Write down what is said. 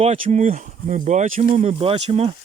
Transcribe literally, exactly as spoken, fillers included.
Бачимо, ми бачимо, ми бачимо.